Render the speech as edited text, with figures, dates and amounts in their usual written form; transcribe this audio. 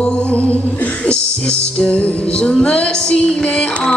The Sisters of Mercy, they are.